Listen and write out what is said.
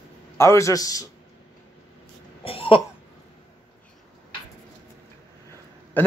I was just... And